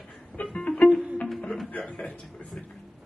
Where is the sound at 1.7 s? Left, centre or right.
Left.